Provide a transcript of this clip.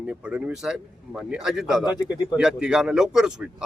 फडणवीस साहेब, माननीय अजितदादा, अंदाजे कधीपर्यंत या तिघांना लवकरच होईल.